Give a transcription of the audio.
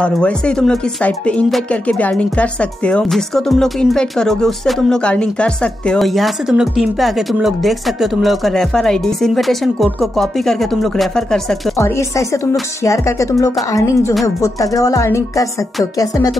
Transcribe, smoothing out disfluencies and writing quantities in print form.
और वैसे ही तुम लोग इस साइट पे इन्वाइट करके भी अर्निंग कर सकते हो। जिसको तुम लोग इन्वाइट करोगे उससे तुम लोग अर्निंग कर सकते हो। यहाँ से तुम लोग टीम पे आके तुम लोग देख सकते हो तुम लोग का रेफर आईडी, इस इन्विटेशन कोड को कॉपी करके तुम लोग रेफर कर सकते हो। और इस साइट से तुम लोग शेयर करके तुम लोग का अर्निंग जो है वो तगड़ा वाला अर्निंग कर सकते हो। कैसे मैं तुम